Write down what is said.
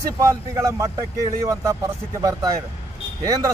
ಮುನ್ಸಿಪಾಲಿಟಿಗಳ ಮಟ್ಟಕ್ಕೆ ಇಳಿಯುವಂತ ಪರಿಸ್ಥಿತಿ ಬರ್ತಾ ಇದೆ. ಕೇಂದ್ರ.